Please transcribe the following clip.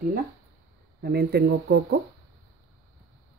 También tengo coco.